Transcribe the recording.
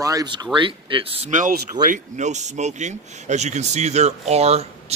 Drives great. It smells great. No smoking. As you can see, there are